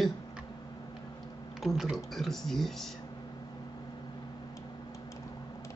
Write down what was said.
Ctrl-R здесь.